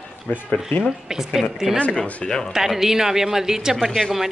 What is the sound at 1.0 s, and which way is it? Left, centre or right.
Speech, centre.